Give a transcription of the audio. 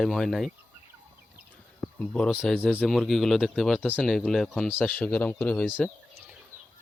হয় নাই। বড় সাইজের যে মুরগিগুলো দেখতে পারতেছেন, এগুলো এখন 400 গ্রাম করে হয়েছে।